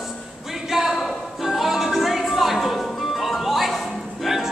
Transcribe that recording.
We gather to honor the great cycle of life and